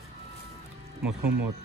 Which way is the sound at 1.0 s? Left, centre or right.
Right.